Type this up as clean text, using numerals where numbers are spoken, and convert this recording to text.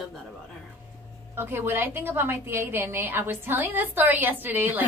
Love that about her. Okay, what I think about my tia Irene, I was telling this story yesterday, like.